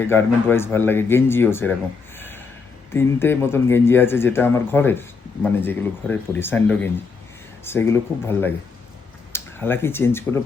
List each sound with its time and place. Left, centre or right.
0.1 s speech: centre
2.1 s a sound: centre
2.9 s speech: centre